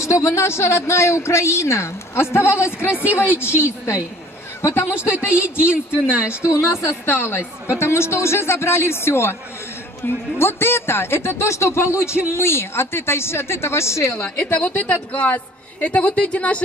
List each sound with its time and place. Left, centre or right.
0.0 s a man's voice: left
4.9 s speech: centre
6.5 s speech: left
14.4 s a woman's voice: left